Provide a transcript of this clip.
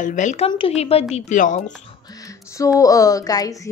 Welcome to Hiba the Vlogs. So guys,